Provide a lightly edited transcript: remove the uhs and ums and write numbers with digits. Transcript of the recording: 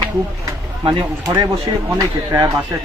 খুব মানে ঘরে বসে অনেকে প্রায় বাসায়।